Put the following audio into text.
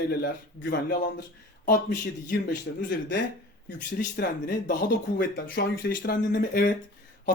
TL'ler güvenli alandır. 67-25'lerin üzeri de yükseliş trendini daha da kuvvetlen. Şu an yükseliş trendinde mi? Evet.